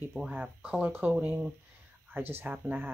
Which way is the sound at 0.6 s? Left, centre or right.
Right.